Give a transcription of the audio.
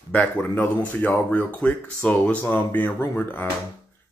Back with another one for y'all real quick. So it's being rumored. I